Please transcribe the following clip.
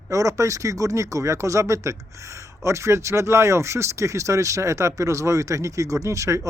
Europejskich górników jako zabytek. Odzwierciedlają wszystkie historyczne etapy rozwoju techniki górniczej.